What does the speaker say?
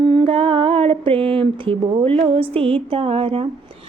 બંગાળ, પ્રેમથી બોલો સીતારામ.